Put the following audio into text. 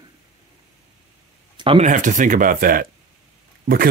I'm going to have to think about that because